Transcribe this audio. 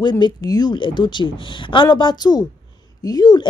Wey make Yul Edochie. And number two, Yul.